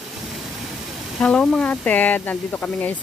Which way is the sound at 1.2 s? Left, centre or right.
Centre.